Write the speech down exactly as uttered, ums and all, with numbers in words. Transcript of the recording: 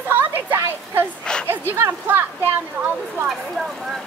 Hold it tight, because you're gonna plop down in all this water.